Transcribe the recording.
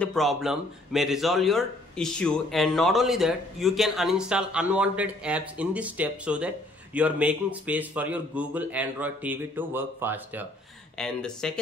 The problem may resolve your issue, and not only that, you can uninstall unwanted apps in this step so that you are making space for your Google Android TV to work faster. And the second